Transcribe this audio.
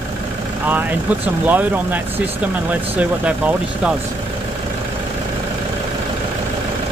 And put some load on that system, and let's see what that voltage does.